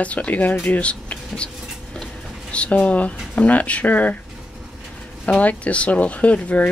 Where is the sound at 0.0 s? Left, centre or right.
Left.